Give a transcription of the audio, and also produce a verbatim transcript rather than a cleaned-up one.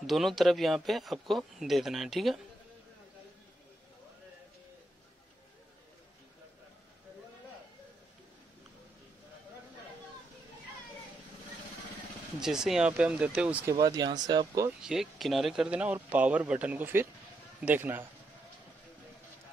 दोनों तरफ यहाँ पे आपको दे देना है, ठीक है। जैसे यहाँ पे हम देते हैं उसके बाद यहाँ से आपको ये किनारे कर देना और पावर बटन को फिर देखना है।